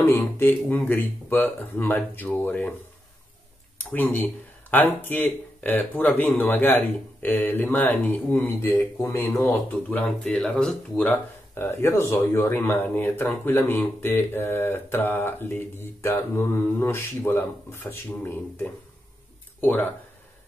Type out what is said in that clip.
Un grip maggiore. Quindi anche pur avendo magari le mani umide, come è noto durante la rasatura, il rasoio rimane tranquillamente tra le dita, non scivola facilmente. Ora,